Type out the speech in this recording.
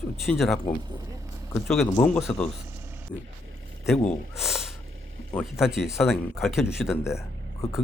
친절하고 그쪽에도 먼 곳에도 대구 히타치 사장님 가르쳐 주시던데.